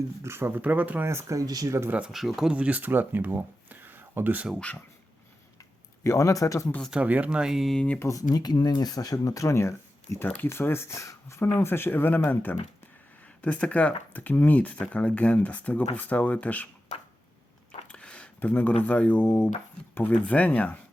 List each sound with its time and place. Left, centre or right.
0.2 s speech: right
1.0 s speech: right
2.1 s speech: centre
2.5 s speech: centre
6.0 s speech: left
6.9 s speech: centre
8.1 s speech: left
10.2 s speech: left
17.8 s a sound: centre
18.3 s speech: left